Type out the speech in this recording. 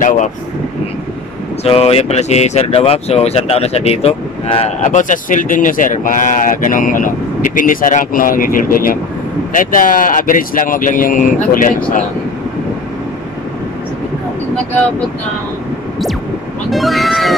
Dawaf. So, yan pala si Sir Dawaf. So, isang taon na siya dito. About sa sweldo nyo, sir, mga ganong ano, depende sa rank, no, yung sweldo nyo. Kahit average lang, wag lang yung full. Average lang. Sabihin natin, nag-aabot na 1K sa